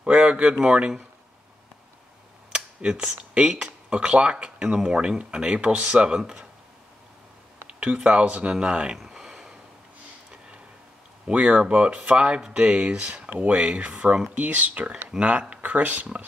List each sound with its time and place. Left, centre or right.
0.0 s speech: right
2.5 s a sound: centre
3.2 s speech: right
7.6 s speech: right
11.2 s speech: right